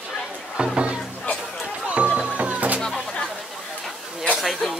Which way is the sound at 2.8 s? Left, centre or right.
Centre.